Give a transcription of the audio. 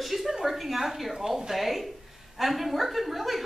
She's been working out here all day and been working really